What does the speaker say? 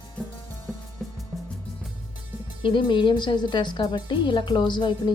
ఇది medium size dress కాబట్టి ఇలా క్లోజ్ వైపు.